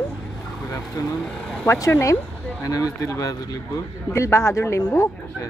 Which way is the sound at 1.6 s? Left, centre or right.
Left.